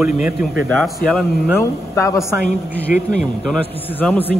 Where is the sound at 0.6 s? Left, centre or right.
Centre.